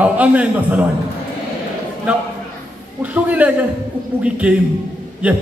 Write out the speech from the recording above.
Amen bazalwane. Now uhlukile ke ukubuka igame.